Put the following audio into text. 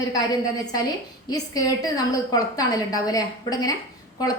ഒരു കാര്യം എന്താണെന്ന് വെച്ചാൽ ഈ സ്കേർട്ട് നമ്മൾ കുളത്താണല്ലോ ഉണ്ടാവും അല്ലേ, ഇവിടെ ഇങ്ങനെ.